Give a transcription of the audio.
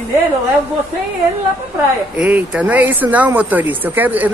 Mineiro, eu levo você e ele lá pra praia. Eita, não é isso não, motorista. Eu quero.